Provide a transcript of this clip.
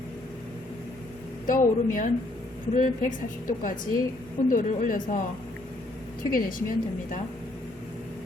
떠오르면 불을 140도까지 온도를 올려서 튀겨내시면 됩니다.